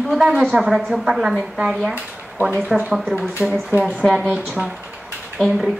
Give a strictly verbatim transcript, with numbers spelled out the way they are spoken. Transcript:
Duda, nuestra fracción parlamentaria, con estas contribuciones que se han hecho, enriquece.